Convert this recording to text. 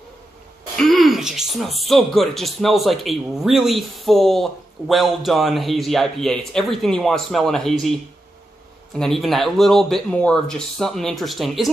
It just smells so good. It just smells like a really full, well-done hazy IPA. It's everything you want to smell in a hazy. And then even that little bit more of just something interesting. Isn't